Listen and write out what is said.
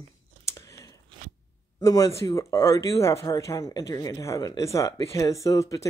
The ones who do have a hard time entering into heaven, is that because those